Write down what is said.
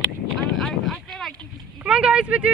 I feel like you could. Come on, guys, we're doing.